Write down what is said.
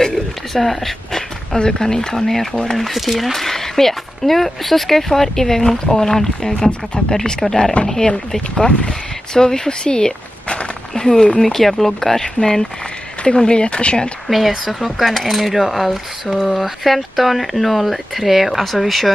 Lägga upp det så här. Och så kan ni ta ner håren för tiden. Men ja, nu så ska jag fara iväg mot Åland. Jag är ganska taggad. Vi ska vara där en hel vecka. Så vi får se hur mycket jag vloggar. Men det kommer bli jätteskönt. Men yes, så klockan är nu då alltså 15.03. Alltså vi kör.